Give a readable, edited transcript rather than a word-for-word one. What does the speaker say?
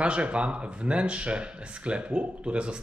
Pokażę Wam wnętrze sklepu, które zostało.